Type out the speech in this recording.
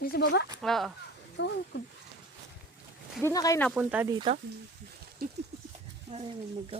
Di sa baba? Oo. Di na kayo napunta dito? Ay,